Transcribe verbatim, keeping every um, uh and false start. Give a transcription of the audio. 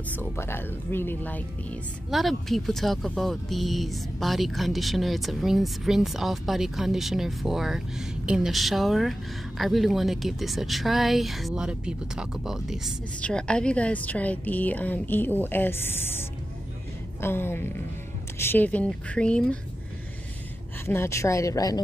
So, but I really like these. A lot of people talk about these body conditioner. It's a rinse rinse off body conditioner for in the shower. I really want to give this a try. A lot of people talk about this. Let's try. Have you guys tried the um, E O S um, shaving cream? I've not tried it right now.